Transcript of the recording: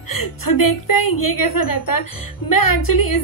तो देखते हैं ये कैसा रहता है। मैं एक्चुअली इस